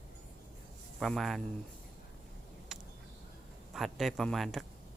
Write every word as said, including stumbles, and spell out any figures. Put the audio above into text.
ประมาณ ผัดได้ประมาณสัก